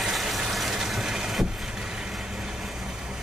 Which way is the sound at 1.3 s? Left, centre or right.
Centre.